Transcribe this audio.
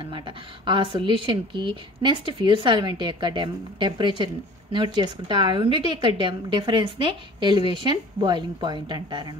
అనమాట. ఆ సొల్యూషన్కి next pure solvent యొక్క టెంపరేచర్ నోట్ చేసుకుంటే ఆ రెండింటి యొక్క డిఫరెన్స్నే elevation boiling point అంటారనమాట.